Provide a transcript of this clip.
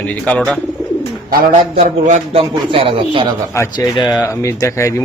এই যে কালোটা? কালোটা একদম পুরো 4000, 4000। আচ্ছা, এটা আমি দেখাই দিব।